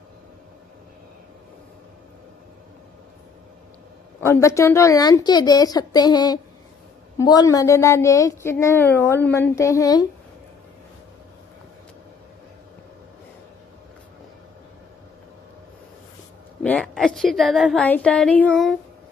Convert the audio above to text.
और बच्चों तो लंच दे सकते हैं। बहुत मज़ेदार ये चिकन रोल बनते हैं। मैं अच्छी तरह फ्राई कर रही हूँ।